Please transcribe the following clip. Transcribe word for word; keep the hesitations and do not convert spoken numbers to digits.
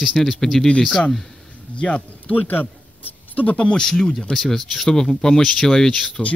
Стеснялись, поделились. Фекан, я только чтобы помочь людям. Спасибо. Чтобы помочь человечеству.